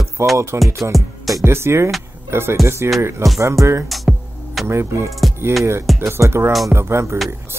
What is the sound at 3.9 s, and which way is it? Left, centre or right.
Music, centre.